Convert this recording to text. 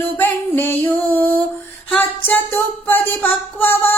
ಬೆಣ್ಣೆಯು ಹಚ್ಚ ತುಪ್ಪದಿ ಪಕ್ವವ.